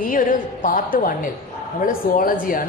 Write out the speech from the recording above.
ഈ ഒരു പാർട്ട് 1-ൽ നമ്മൾ സുവോളജിയാണ്.